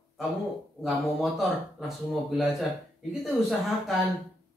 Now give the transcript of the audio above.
Kamu nggak mau motor, langsung mobil aja. Ya kita usahakan.